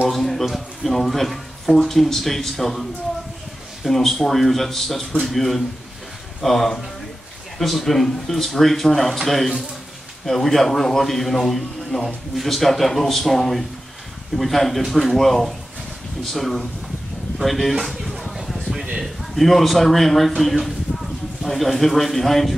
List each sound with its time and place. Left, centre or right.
0.1 s speech: centre
17.8 s a sound: centre
19.3 s speech: centre